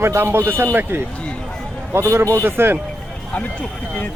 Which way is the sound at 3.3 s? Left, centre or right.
Left.